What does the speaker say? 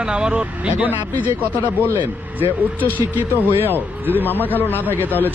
আমারও। এখন আপনি যে কথাটা বললেন যে উচ্চ শিক্ষিত হয়েও যদি মামা খালু না থাকে তাহলে।